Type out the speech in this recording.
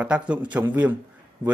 Tác dụng chống viêm.